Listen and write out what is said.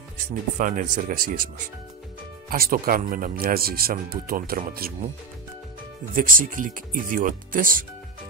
στην επιφάνεια της εργασίας μας. Ας το κάνουμε να μοιάζει σαν μπουτόν τερματισμού. Δεξί κλικ, ιδιότητες.